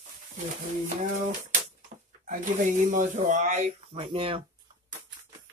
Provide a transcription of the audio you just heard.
Just so you know, I give an email to I right now.